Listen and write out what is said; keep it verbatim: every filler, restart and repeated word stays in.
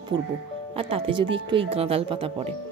অপূর্ব। আর তাতে যদি একটু এই গাঁদাল পাতা পড়ে।